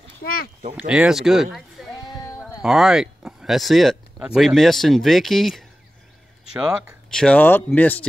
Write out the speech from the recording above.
Yeah, it's good. All right, that's it. We missing Vicky. Chuck. Chuck missed.